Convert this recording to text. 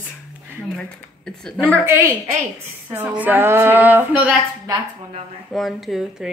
Number 8. 8. So, 1, 2. No, that's one down there. 1, 2, 3.